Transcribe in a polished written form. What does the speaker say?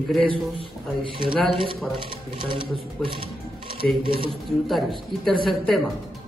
Ingresos adicionales para completar el presupuesto de ingresos tributarios. Y tercer tema,